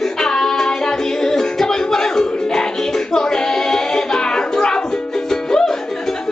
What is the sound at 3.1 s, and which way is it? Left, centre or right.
Child singing, centre.